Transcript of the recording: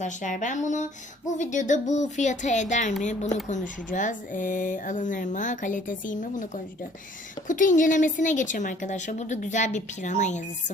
Arkadaşlar, ben bunu bu videoda bu fiyata eder mi bunu konuşacağız. Alınır mı? Kalitesi iyi mi? Bunu konuşacağız. Kutu incelemesine geçelim arkadaşlar. Burada güzel bir pirana yazısı.